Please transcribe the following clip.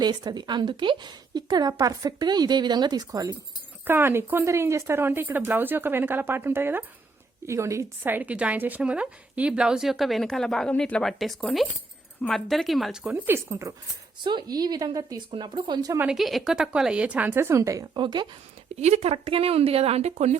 లేస్తుంది. అందుకే ఇక్కడ పర్ఫెక్ట్గా ఇదే విధంగా తీసుకోవాలి. కానీ కొందరు ఏం చేస్తారు అంటే ఇక్కడ బ్లౌజ్ యొక్క వెనకాల పార్ట్ ఉంటుంది కదా, ఇగోండి ఈ సైడ్కి జాయిన్ చేసినాం కదా, ఈ బ్లౌజ్ యొక్క వెనకాల భాగంని ఇట్లా పట్టేసుకొని మధ్యలోకి మలుచుకొని తీసుకుంటారు. సో ఈ విధంగా తీసుకున్నప్పుడు కొంచెం మనకి ఎక్కువ తక్కువలు అయ్యే ఛాన్సెస్ ఉంటాయి. ఓకే, ఇది కరెక్ట్గానే ఉంది కదా అంటే కొన్ని.